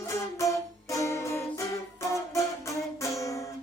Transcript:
Sol, mi, re, sol, fa, mi, re, do.